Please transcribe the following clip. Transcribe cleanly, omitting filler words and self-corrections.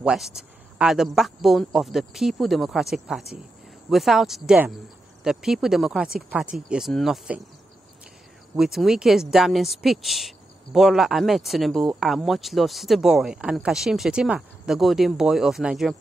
West, are the backbone of the People Democratic Party. Without them, the People Democratic Party is nothing. With Wike's damning speech, Bola Ahmed Tinubu, our much-loved city boy, and Kashim Shettima, the golden boy of Nigerian.